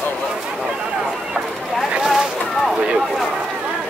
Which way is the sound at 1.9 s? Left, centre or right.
Centre.